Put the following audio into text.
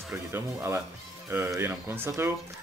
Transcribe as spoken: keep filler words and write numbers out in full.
Proti tomu, ale uh, jenom konstatuju.